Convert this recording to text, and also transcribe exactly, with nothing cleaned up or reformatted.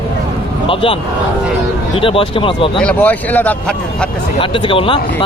বাবজান, দুইটার বয়স কেমন আছে বাবজান? এগুলা বয়স, এলা দাঁত ফাটতে ফাটতেছে। আটটা থেকে বল না?